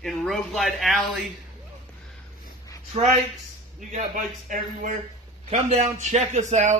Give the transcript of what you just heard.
In Roadglide Alley. Trikes, we got bikes everywhere. Come down, check us out.